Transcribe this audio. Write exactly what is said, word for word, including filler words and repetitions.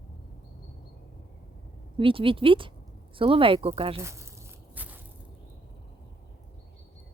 Віть, віть, віть, соловейко каже.